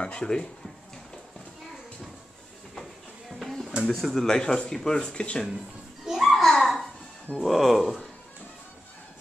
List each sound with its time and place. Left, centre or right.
0.0 s speech: centre
2.7 s a sound: centre
3.8 s speech: centre; by 5.4 s left
6.0 s babbling: centre
7.4 s speech: centre